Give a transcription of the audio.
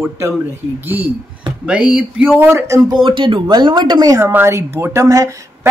Bottom रहेगी भाई, pure imported velvet में हमारी बॉटम है।